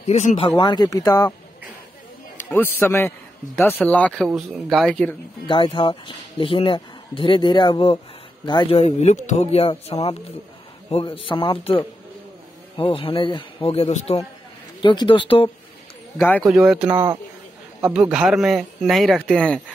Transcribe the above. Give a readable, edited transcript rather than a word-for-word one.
कृष्ण भगवान के पिता उस समय 10 लाख उस गाय था, लेकिन धीरे धीरे अब गाय जो है विलुप्त हो गया, समाप्त हो गया दोस्तों। क्योंकि दोस्तों गाय को जो है उतना अब घर में नहीं रखते हैं।